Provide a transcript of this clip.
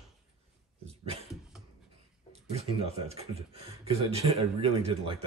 It's really not that good, because I really didn't like that.